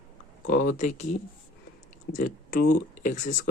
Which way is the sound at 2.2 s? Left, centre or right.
Left.